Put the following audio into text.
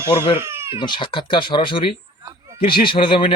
পর্বের একদম সাক্ষাৎকার সরাসরি কৃষি সরজমিনে।